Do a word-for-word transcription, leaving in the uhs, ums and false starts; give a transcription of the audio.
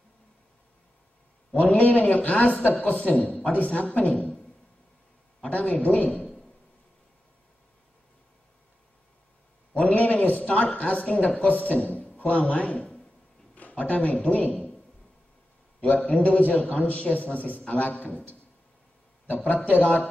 Only when you ask that question, what is happening? What am I doing? Only when you start asking that question, who am I? What am I doing? Your individual consciousness is awakened. The Pratyagatma.